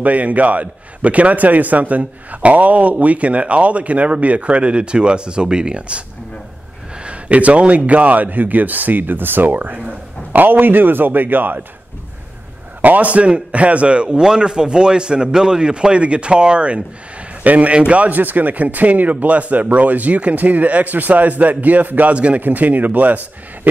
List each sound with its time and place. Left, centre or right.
0.0 s a man's voice: right
12.8 s a man's voice: right